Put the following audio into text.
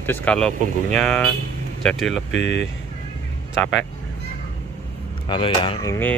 Terus kalau punggungnya jadi lebih capek. Kalau yang ini